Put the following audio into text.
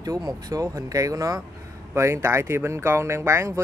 Chú một số hình cây của nó. Và hiện tại thì bên con đang bán với.